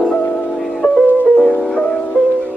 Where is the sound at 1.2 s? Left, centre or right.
Left.